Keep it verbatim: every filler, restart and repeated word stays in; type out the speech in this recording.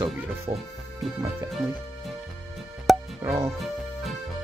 So beautiful. Look at my family. They're all.